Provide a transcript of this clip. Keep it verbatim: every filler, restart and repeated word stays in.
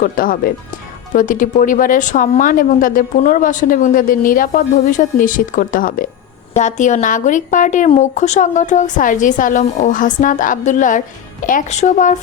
করতে হবে। প্রতিটি পরিবারের সম্মান এবং তাদের পুনর্বাসন এবং তাদের নিরাপদ ভবিষ্যৎ নিশ্চিত করতে হবে। জাতীয় নাগরিক পার্টির মুখ্য সংগঠক সার্জিস আলম ও হাসনাত আবদুল্লাহর একশো বার।